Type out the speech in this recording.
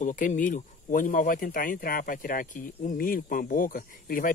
Coloquei milho, o animal vai tentar entrar para tirar aqui o milho com a boca, ele vai.